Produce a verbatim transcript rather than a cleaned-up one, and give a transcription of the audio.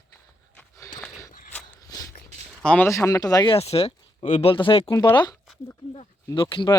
আমাদের সামনে একটা জায়গা আছে, ওই বলতেছে কোন পাড়া? দক্ষিণ পাড়া।